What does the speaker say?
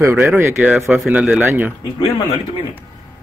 Febrero y aquí fue a final del año. Incluye el manualito, miren.